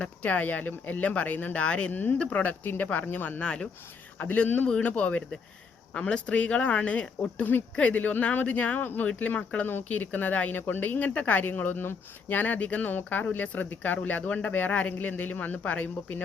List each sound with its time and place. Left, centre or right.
0.0 s speech: left
1.6 s speech: centre
1.9 s speech: left
2.1 s speech: left
3.4 s speech: centre
4.2 s speech: left